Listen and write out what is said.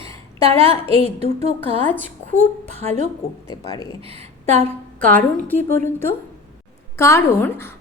তারা এই দুটো কাজ খুব ভালো করতে পারে। তার কারণ কি বলুন তো? কারণ